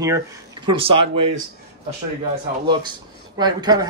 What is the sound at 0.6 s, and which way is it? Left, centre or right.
Speech, right.